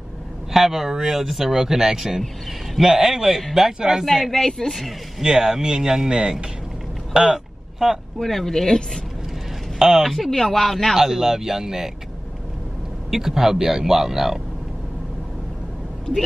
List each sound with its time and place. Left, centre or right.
0.5 s speech: centre
4.3 s speech: centre
5.2 s speech: centre
7.8 s speech: centre
8.2 s speech: centre
9.8 s speech: centre
11.0 s speech: centre
13.1 s speech: centre